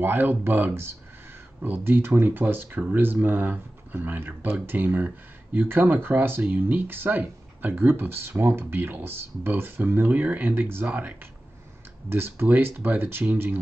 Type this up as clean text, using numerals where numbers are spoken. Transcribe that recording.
Wild bugs. Roll d20 plus charisma. Reminder, Bugtamer. You come across a unique sight, a group of swamp beetles, both familiar and exotic. Displaced by the changing